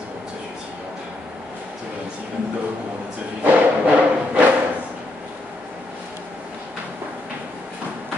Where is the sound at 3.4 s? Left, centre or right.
Right.